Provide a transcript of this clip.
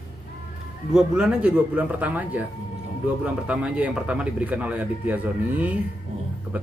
2 bulan aja, 2 bulan pertama aja. 2 bulan pertama aja. Yang pertama diberikan oleh Aditya Zoni.